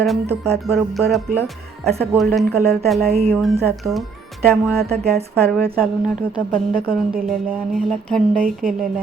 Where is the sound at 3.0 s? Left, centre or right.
Centre.